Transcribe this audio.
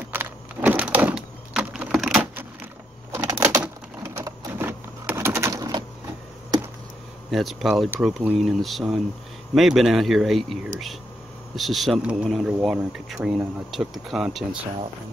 That's polypropylene in the sun. It may have been out here 8 years. This is something that went underwater in Katrina, and I took the contents out.